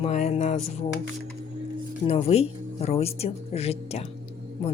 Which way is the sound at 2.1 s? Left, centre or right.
Left.